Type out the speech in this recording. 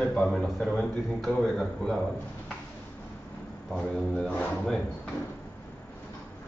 Para menos 0,25 lo voy a calcular, ¿vale? Para ver dónde da más o menos.